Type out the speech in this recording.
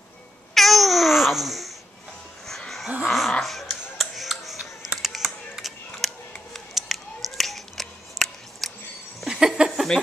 Make.